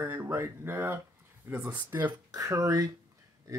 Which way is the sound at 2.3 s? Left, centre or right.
Right.